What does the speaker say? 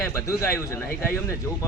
બધું ગાયું છે, નહીં ગાયું એમને જેવું.